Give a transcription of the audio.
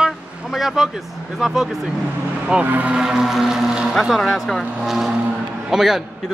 Oh my God, focus. It's not focusing. Oh, that's not a NASCAR. Oh my God.